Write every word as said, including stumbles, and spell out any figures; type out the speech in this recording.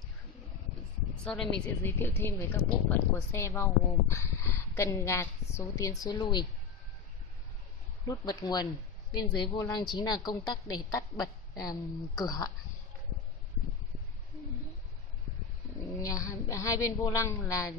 Sau đây mình sẽ giới thiệu thêm về các bộ phận của xe bao gồm cần gạt, số tiến số lùi, nút bật nguồn. Bên dưới vô lăng chính là công tắc để tắt bật um, cửa. Nhà, hai bên vô lăng là.